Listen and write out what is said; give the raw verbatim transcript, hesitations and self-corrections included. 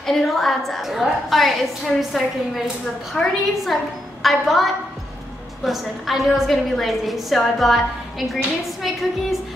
And it all adds up. What? All right, it's time to start getting ready for the party. So I'm, I bought, listen, I knew I was gonna be lazy, so I bought ingredients to make cookies.